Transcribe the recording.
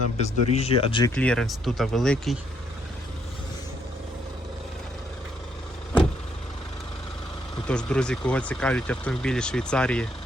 На бездоріжжі, адже кліренс тут великий. Отож, друзі, кого цікавлять автомобілі Швейцарії,